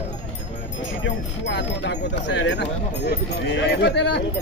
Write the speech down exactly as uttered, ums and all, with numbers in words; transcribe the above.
Hoje deu um suador da gota serena. É.